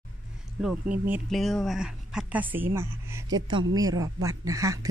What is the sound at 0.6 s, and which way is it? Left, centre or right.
A woman's voice, centre.